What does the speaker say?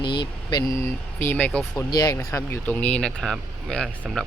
นี้เป็นมีไมโครโฟนแยกนะครับ อยู่ตรงนี้นะครับสำหรับ